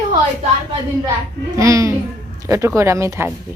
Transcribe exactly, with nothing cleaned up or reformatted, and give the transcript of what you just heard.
হয় তো আর কদিন রাখলি। হুম, ওটুকু আমি থাকবি।